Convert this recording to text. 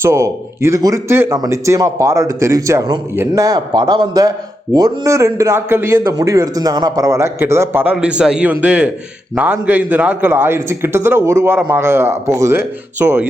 So இது குறித்து நம்ம நிச்சயமாக பாராட்டு தெரிவிச்சே ஆகணும். என்ன படம் வந்த 1-2 நாட்கள்லேயே இந்த முடிவு எடுத்திருந்தாங்கன்னா பரவாயில்ல. கிட்டத்தட்ட படம் ரிலீஸ் ஆகி வந்து 4-5 நாட்கள் ஆயிடுச்சு, கிட்டத்தட்ட ஒரு வாரமாக போகுது. ஸோ.